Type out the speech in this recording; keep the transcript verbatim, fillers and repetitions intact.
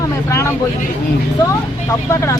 ఆమె ప్రాణం పోయింది. సో తప్పు అక్కడ.